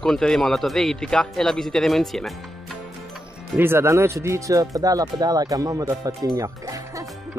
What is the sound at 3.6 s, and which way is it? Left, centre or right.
Speech, right.